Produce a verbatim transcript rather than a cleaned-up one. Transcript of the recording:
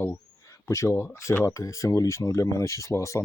Почала сягати символічного для мене числа, а саме.